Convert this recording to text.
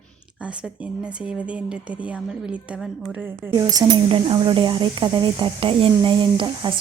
அஸ்வத் என்ன செய்வது என்று தெரியாமல் விழித்தவன் ஒரு யோசனையுடன் அவளுடைய அறைக் கதவைத் தட்ட, என்ன? என்றாள்.